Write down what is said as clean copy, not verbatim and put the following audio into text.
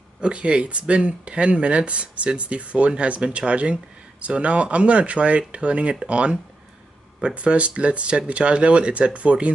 Okay, it's been 10 minutes since the phone has been charging. So now I'm gonna try turning it on. But first, let's check the charge level. It's at 14.